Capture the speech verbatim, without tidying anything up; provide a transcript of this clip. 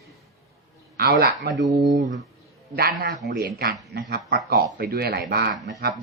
เอาละมาดู ด้านหน้าของเหรียญกันนะครับ ประกอบไปด้วยอะไรบ้างนะครับ